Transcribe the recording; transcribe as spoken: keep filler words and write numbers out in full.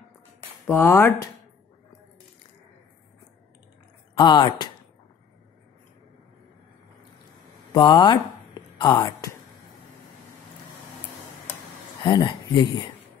पाठ आठ, पाठ आठ है ना। देखिए।